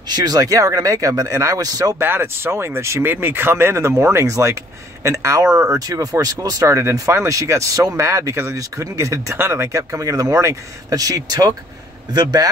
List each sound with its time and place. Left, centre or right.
0.1 s speech: right
2.0 s speech: right